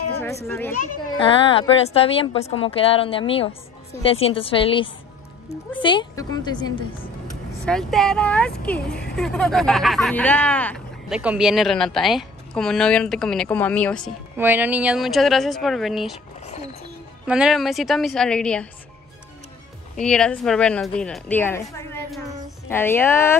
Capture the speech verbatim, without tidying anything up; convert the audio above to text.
Solo su novia. Ah, pero está bien, pues como quedaron de amigos. Sí. ¿Te sientes feliz? ¿Sí? ¿Tú cómo te sientes? Solteraski. Mira. Te conviene, Renata, ¿eh? Como novio no te conviene, como amigo, sí. Bueno, niñas, muchas gracias por venir. Sí. Mándale un besito a mis alegrías. Y gracias por vernos, díganle. Por vernos. Adiós.